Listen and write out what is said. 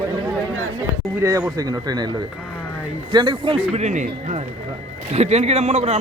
উড়ে পড়ছে কিন্তু ট্রেনের লগে। ট্রেনটা কম স্পিডে নেই, ট্রেন কিনা মনে করেন।